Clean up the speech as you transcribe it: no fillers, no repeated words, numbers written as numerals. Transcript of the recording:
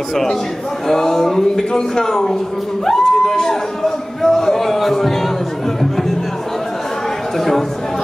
Big Long Now. Počkej, to ještě. Jo. Tak jo.